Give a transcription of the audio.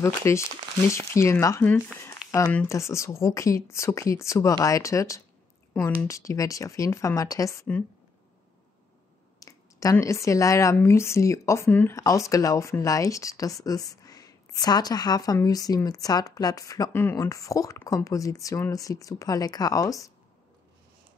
Wirklich nicht viel machen. Das ist rucki zucki zubereitet und die werde ich auf jeden Fall mal testen. Dann ist hier leider Müsli offen, ausgelaufen leicht. Das ist zarte Hafermüsli mit Zartblattflocken und Fruchtkomposition. Das sieht super lecker aus.